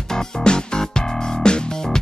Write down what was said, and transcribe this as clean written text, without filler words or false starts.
(no speech)